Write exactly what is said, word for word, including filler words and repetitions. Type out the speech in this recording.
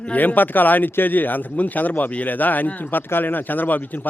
ఏం పథకాలు ఆయన ఇచ్చేది? అంతకుముందు చంద్రబాబు ఇవ్వలేదా? ఆయన ఇచ్చిన పథకాలైనా చంద్రబాబు ఇచ్చిన.